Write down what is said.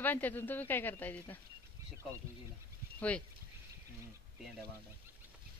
बांधत्यातून तुम्ही काय करताय तिथं? शिकवतो तिला. होय. पेंड्या बांधाय.